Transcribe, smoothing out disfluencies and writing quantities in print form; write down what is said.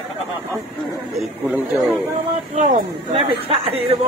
Iku leng, Cok.